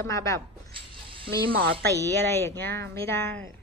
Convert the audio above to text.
มาแบบ มีหมอตีอะไรอย่างเงี้ยไม่ได้